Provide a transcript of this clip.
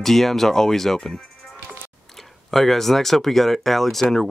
DMs are always open. Alright guys, next up we got Alexander.